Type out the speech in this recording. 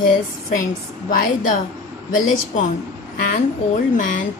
His friends by the village pond. An old man.